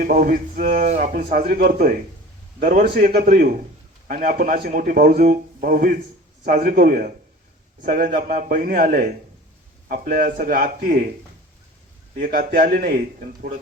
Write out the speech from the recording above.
भाऊबीज आपण साजरी करतोय. दरवर्षी एकत्र येऊ आणि आपण अशी मोठी भाऊबीज साजरी करूया. सगळ्यांच्या आपल्या बहिणी आल्या, आपल्या सगळ्या आत्ती आहे. एक आत्ती आली नाही, त्यांना थोडं.